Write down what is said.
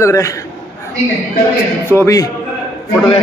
लग रहा है। सो अभी फोटो।